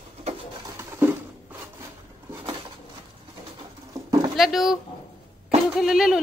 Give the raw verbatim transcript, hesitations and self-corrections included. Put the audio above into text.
लड्डू खेलो खेलो ले लो।